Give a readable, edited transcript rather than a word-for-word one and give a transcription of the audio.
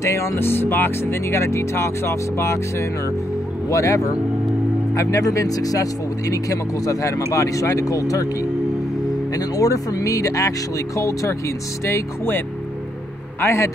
Stay on the Suboxone, then you got to detox off Suboxone or whatever. I've never been successful with any chemicals I've had in my body, so I had to cold turkey. And in order for me to actually cold turkey and stay quit, I had